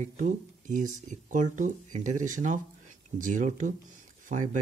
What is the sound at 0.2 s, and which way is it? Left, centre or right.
Speech, right.